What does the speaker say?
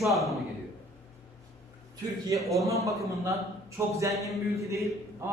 Şu anlama geliyor. Türkiye orman bakımından çok zengin bir ülke değil ama